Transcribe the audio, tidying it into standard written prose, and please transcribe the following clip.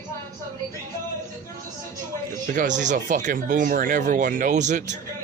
Because he's a fucking boomer and everyone knows it.